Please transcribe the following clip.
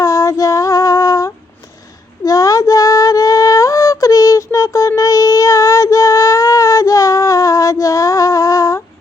જા જા જા રે ઓ કૃષ્ણ કનૈયા, જા જા જા.